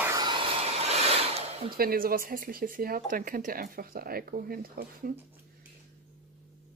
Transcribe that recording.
Und wenn ihr sowas Hässliches hier habt, dann könnt ihr einfach da Alkohol hintropfen.